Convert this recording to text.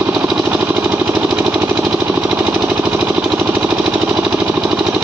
(no speech)